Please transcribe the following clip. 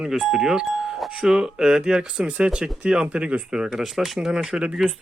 Gösteriyor. Şu diğer kısım ise çektiği amperi gösteriyor arkadaşlar. Şimdi hemen şöyle bir göstereyim.